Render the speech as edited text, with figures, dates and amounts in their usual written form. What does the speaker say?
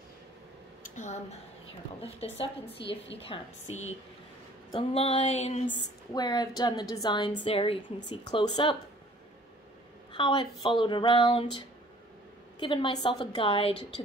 Here, I'll lift this up and see if you can't see the lines where I've done the designs there. You can see close up how I've followed around, given myself a guide to